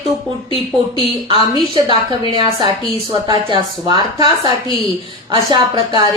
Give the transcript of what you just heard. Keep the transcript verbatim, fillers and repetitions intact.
पोटी पोटी आमिष दाखविण्यासाठी, स्वतःच्या स्वार्थासाठी अशा प्रकारे.